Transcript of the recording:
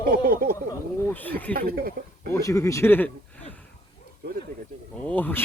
오, 새끼 저거. 오, 지금 왜 저래? 오.